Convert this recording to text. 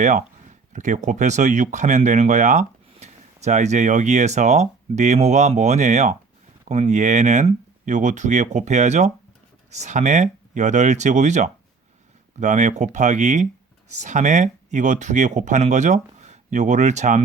이렇게 곱해서 6 하면 되는 거야. 자, 이제 여기에서 네모가 뭐냐요? 그러면 얘는 요거 두 개 곱해야죠. 3의 8제곱이죠. 그 다음에 곱하기 3에 이거 두 개 곱하는 거죠. 요거를.